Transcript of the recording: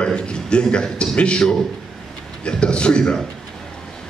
Ikijenga hitimisho ya taswira.